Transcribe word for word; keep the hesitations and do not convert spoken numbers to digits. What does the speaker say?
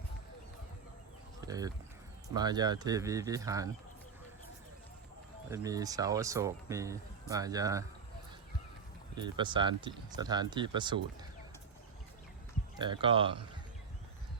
เขต มายาเทวีวิหาร มีเสาอโศกมีมายา ที่ประสานที่สถานที่ประสูติ แต่ก็